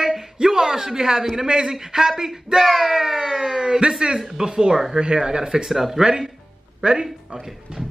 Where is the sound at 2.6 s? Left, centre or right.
Centre.